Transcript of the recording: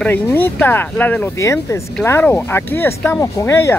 Reinita, la de los dientes, claro, aquí estamos con ella.